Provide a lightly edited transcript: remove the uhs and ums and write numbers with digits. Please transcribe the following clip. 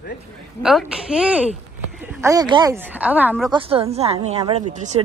Okay, guys, अब हाम्रो कस्तो हुन्छ, हामी यहाँबाट भित्र।